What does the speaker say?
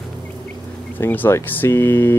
Things like seeds.